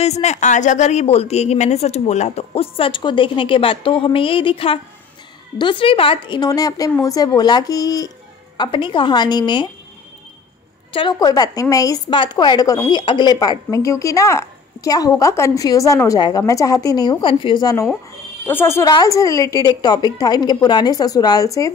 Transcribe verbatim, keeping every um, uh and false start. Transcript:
इसने आज अगर ये बोलती है कि मैंने सच बोला, तो उस सच को देखने के बाद तो हमें यही दिखा। दूसरी बात, इन्होंने अपने मुंह से बोला कि अपनी कहानी में, चलो कोई बात नहीं, मैं इस बात को ऐड करूँगी अगले पार्ट में, क्योंकि ना क्या होगा, कन्फ्यूज़न हो जाएगा, मैं चाहती नहीं हूँ कन्फ्यूज़न हो। तो ससुराल से रिलेटेड एक टॉपिक था, इनके पुराने ससुराल से।